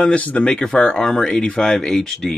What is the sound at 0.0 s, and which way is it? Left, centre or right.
Speech, left.